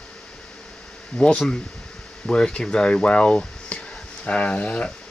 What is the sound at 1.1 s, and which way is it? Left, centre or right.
Speech, centre.